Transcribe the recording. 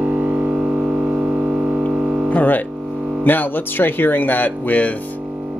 All right, now let's try hearing that with